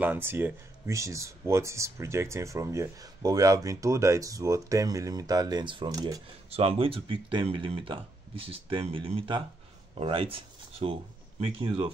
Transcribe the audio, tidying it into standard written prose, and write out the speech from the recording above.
Here, which is what is projecting from here, but we have been told that it is what 10 millimeter length from here. So I'm going to pick 10 millimeter. This is 10 millimeter. All right, so making use of